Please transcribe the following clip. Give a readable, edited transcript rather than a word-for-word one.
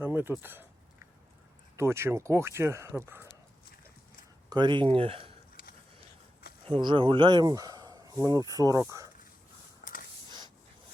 А ми тут точимо когті об коріння. Вже гуляємо минут 40.